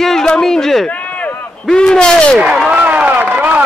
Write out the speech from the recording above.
Ești la minge! Bine!